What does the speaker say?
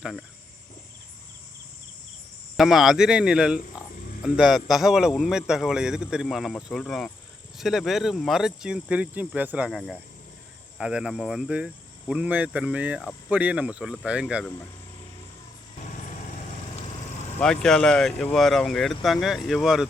நம்ம அதிரை நிழல் அந்த தகவலை, உண்மை தகவலை எதுக்கு தெரியுமா நம்ம சொல்கிறோம்? சில பேர் மறைச்சியும் திருச்சியும் பேசுகிறாங்கங்க. அதை நம்ம வந்து உண்மை தன்மையை அப்படியே நம்ம சொல்ல தயங்காதுங்க. வாய்க்காலை எவ்வாறு அவங்க எடுத்தாங்க, எவ்வாறு.